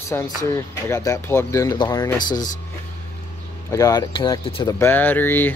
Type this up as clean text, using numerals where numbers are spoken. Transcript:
Sensor. I got that plugged into the harnesses. I got it connected to the battery.